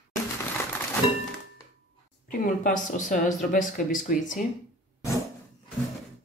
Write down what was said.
Primul pas, o să zdrobesc biscuiții.